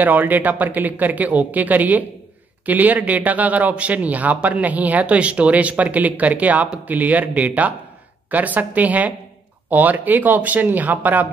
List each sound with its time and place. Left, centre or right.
0.0 s speech: right